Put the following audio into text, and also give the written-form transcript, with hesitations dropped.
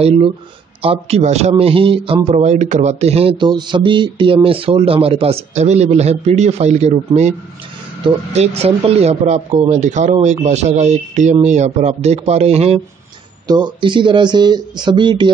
File आपकी भाषा में ही हम प्रोवाइड करवाते हैं। तो सभी TMA sold हमारे पास अवेलेबल है PDF file के रूप में। तो एक सैंपल यहाँ पर आपको मैं दिखा रहा हूँ, एक भाषा का एक TMA यहाँ पर आप देख पा रहे हैं। तो इसी तरह से सभी।